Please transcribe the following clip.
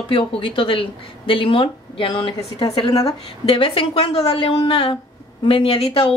Propio juguito del limón, ya no necesitas hacerle nada. De vez en cuando darle una meneadita o